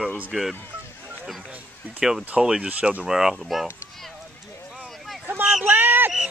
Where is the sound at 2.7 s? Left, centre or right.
Right.